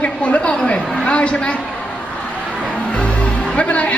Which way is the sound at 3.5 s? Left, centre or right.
Left.